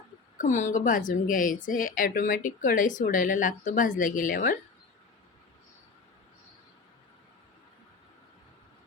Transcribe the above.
खमंग भाजून घ्यायचं आहे. ॲटोमॅटिक कढई सोडायला लागतं भाजल्या गेल्यावर.